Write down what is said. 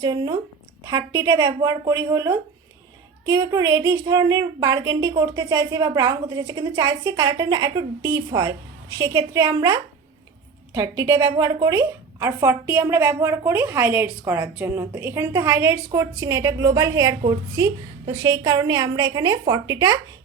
জন্য। 30টা ব্যবহার করি হলো কেউ একটু রেডিশ ধরনের বার্গেন্ডি করতে চাইছে বা ব্রাউন করতে চাইছে, কিন্তু চাইছে কালারটা না একটু ডিপ হয়, সেক্ষেত্রে আমরা 30টা ব্যবহার করি। আর 40 আমরা ব্যবহার করি হাইলাইটস করার জন্য। তো এখানে তো হাইলাইটস করছি না, এটা গ্লোবাল হেয়ার করছি, তো সেই কারণে আমরা এখানে 40টা।